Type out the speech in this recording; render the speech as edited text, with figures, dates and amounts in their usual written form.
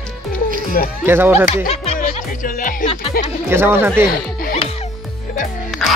¿Qué sabor sentí? ¿Qué sabor sentí?